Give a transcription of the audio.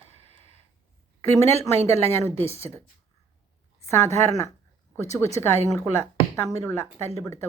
Criminal മൈൻഡല്ല ഞാൻ ഉദ്ദേശിച്ചത്. സാധാരണ കൊച്ചു കൊച്ചു കാര്യങ്ങൾക്കുള്ള തമ്മിലുള്ള തല്ലുപിടുത്തം.